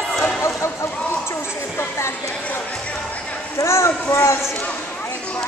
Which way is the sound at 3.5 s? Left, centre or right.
Left.